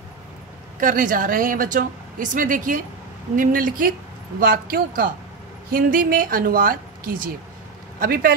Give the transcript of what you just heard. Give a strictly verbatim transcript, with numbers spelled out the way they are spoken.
करने जा रहे हैं बच्चों। इसमें देखिए, निम्नलिखित वाक्यों का हिंदी में अनुवाद कीजिए। अभी पहले।